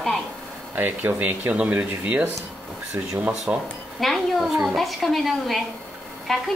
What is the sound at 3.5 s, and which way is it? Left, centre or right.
Speech, right.